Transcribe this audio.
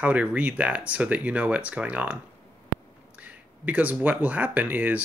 How to read that so that you know what's going on. Because what will happen is